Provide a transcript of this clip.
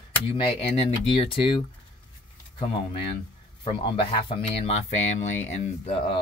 You may, and then the gear too. Come on, man. From on behalf of me and my family and the